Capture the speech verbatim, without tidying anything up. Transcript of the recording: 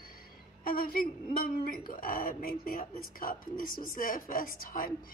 And I think Mum uh, made me up this cup, and this was the first time.